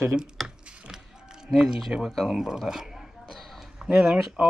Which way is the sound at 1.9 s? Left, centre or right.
Centre.